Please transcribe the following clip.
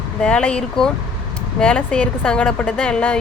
வேலை இருக்கும், வேலை செய்யறதுக்கு சங்கடப்பட்டு தான் எல்லாம்.